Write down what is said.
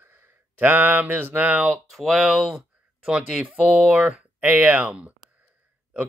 Time is now 12:24 a.m.